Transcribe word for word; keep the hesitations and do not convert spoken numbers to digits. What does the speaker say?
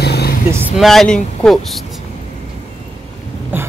The Smiling Coast.